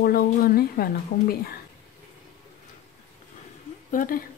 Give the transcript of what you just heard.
Lâu hơn ấy và nó không bị ướt ấy.